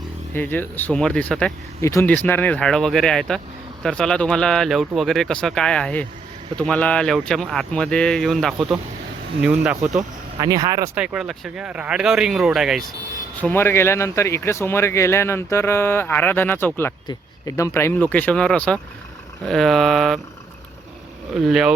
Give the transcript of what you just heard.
हे जे समोर दिसत आहे, इथून दिसणार नाही, झाडं वगैरे आहे. तर चला, तुम्हाला लेआउट वगैरे कसं काय आहे तर तुम्हाला लेआउटच्या आतमध्ये येऊन दाखवतो, नेऊन दाखवतो. आणि हा रस्ता एक वेळा लक्षात घ्या, रहाटगाव रिंग रोड आहे गाईस. समोर गेल्यानंतर, इकडे समोर गेल्यानंतर आराधना चौक लागते. एकदम प्राईम लोकेशनवर असं. लेआउट.